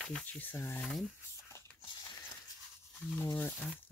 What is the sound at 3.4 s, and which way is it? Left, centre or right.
Speech, left.